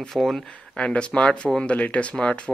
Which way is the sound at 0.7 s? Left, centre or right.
Centre.